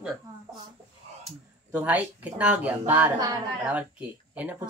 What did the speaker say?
ना। तो भाई कितना हो गया 12 बराबर के, ये ना।